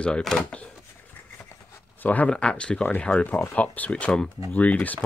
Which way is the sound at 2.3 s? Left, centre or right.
Left.